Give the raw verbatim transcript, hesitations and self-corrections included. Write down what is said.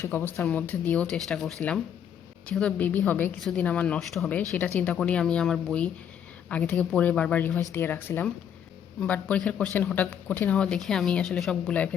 অবস্থার মধ্যে দিয়েও চেষ্টা করছিলাম। যেহেতু বেবি হবে, কিছুদিন আমার নষ্ট হবে, সেটা চিন্তা করেই আমি আমার বই আগে থেকে পড়ে বারবার রিভাইজ দিয়ে রাখছিলাম। বাট পরীক্ষার কোশ্চেন হঠাৎ কঠিন হওয়া দেখে আমি আসলে সব গুলায়।